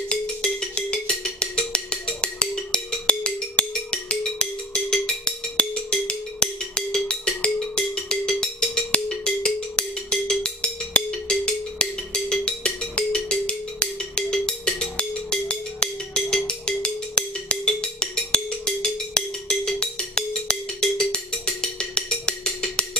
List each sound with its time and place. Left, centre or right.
0.1 s music: centre